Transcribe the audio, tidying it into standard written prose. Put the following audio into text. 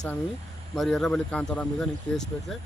స్వామి మరి ఎర్రబెల్లి కాంతారావు మీద నేను కేసు పెడితే.